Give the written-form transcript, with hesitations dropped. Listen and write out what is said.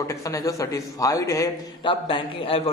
Protection है जो certified है। तो आप बैंकिंग ऐप।